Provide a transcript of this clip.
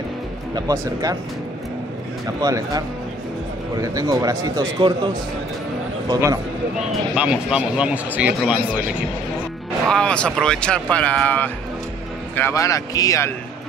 La puedo acercar, la puedo alejar, porque tengo bracitos cortos. Pues bueno, vamos a seguir probando el equipo. Vamos a aprovechar para grabar aquí al